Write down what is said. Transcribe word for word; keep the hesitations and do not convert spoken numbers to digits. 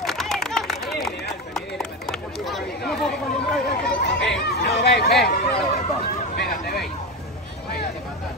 No, ven, ven. Espérate, ven.